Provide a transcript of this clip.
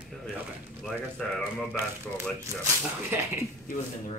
Yeah. Okay. Like I said, I'm a bashful. I'll let you know. Okay. He wasn't in the room.